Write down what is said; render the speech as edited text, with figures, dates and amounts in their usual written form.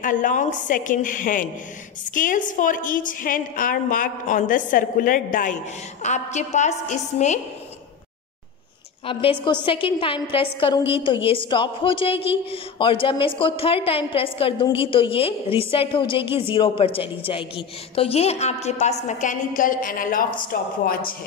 A long second hand. Scales for each hand are marked on the circular dial. आपके पास इसमें अब मैं इसको second time press करूंगी तो ये स्टॉप हो जाएगी और जब मैं इसको third time press कर दूंगी तो ये रीसेट हो जाएगी, ज़ीरो पर चली जाएगी। तो ये आपके पास mechanical analogue stop watch है।